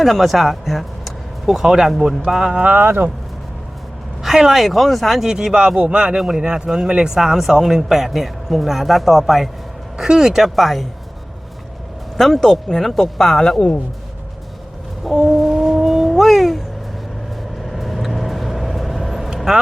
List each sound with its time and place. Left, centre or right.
0.0 s speech: centre
2.5 s speech: right
2.7 s speech: right
4.2 s speech: centre
5.2 s speech: centre
10.5 s speech: centre
12.1 s speech: centre
15.1 s speech: centre
15.4 s cat: centre
17.7 s vehicle: centre